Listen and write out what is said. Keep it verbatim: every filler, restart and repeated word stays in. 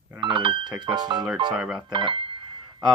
Got another text message alert. Sorry about that.